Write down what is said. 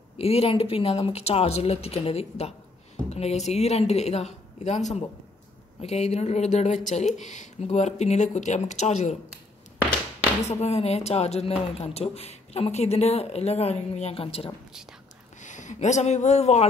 ഇത് രണ്ട് പിന്നാണ് നമുക്ക് ചാർജറിൽ എത്തിക്കേണ്ടത്. ഇതാ കണ്ടോ ഗൈസ്, ഈ രണ്ട് ഇതാണ് സംഭവം. ഓക്കെ, ഇതിനുള്ള ഇതോടെ വെച്ചാൽ നമുക്ക് വേറെ പിന്നിലേക്ക് കുത്തി നമുക്ക് ചാർജ് കയറും. ഓക്കെ, അപ്പോൾ ഞാൻ ചാർജറിനെ കാണിച്ചു. നമുക്ക് ഇതിന്റെ എല്ലാ കാര്യങ്ങളും ഞാൻ കാണിച്ചു തരാം ഗൈസ്. ഇപ്പോൾ.